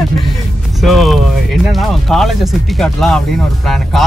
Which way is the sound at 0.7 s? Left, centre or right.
Centre.